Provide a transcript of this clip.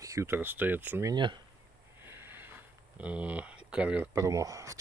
Хьютер остается у меня. Карвер Промо.